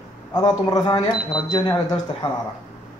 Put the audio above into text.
اضغطه مرة ثانية يرجعني على درجة الحرارة.